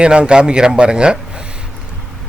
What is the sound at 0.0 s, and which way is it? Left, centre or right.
A man's voice, centre.